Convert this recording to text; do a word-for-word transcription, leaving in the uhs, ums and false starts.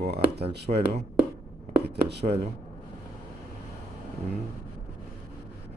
Hasta el suelo, aquí está el suelo. Mm.